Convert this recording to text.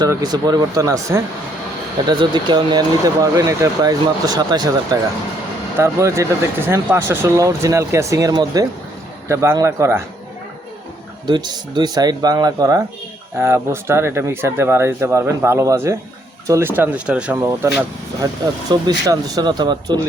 কিছু পরিবর্তন আছে। এটা যদি কেউ নিতে পারবেন, এটার প্রাইস মাত্র 27,000 টাকা। তারপরে যেটা দেখতেছেন 516 অরিজিনাল ক্যাসিংয়ের মধ্যে, এটা বাংলা করা, দুই দুই সাইড বাংলা করা বুস্টার। এটা মিক্সার দিয়ে বাড়াই দিতে পারবেন, ভালো বাজে। 40 ট্রানজিস্টারের সম্ভবত, না হয়তো 24 ট্রানজিস্টার অথবা 40।